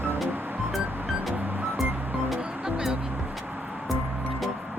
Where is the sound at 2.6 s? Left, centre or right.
Centre.